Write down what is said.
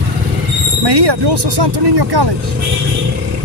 Mejia, duol sa Santo Niño College.